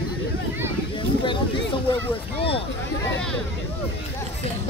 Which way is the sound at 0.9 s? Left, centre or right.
Centre.